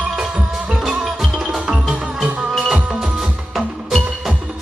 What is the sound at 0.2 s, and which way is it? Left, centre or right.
Music, centre.